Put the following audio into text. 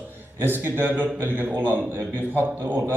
Eski D4 belgeli olan bir hattı orada.